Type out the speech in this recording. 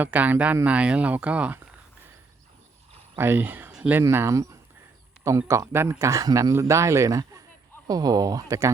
กลางด้านในแล้วเราก็ ไปเล่นน้ำ ตรงเกาะด้านกลางนั้นได้เลยนะ โอ้โห แต่กลาง